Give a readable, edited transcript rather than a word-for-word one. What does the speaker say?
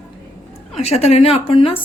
अशा तऱ्हेने आपण ना.